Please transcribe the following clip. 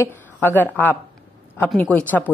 अगर आप अपनी कोई इच्छा पूरी।